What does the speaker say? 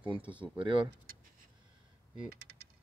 Punto superior y